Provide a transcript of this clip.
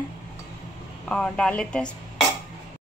और डाल लेते हैं।